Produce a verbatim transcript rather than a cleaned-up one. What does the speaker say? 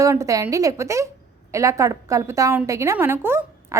అంటుతాయండి. లేకపోతే ఇలా కలుపు కలుపుతూ ఉంటే గిన మనకు.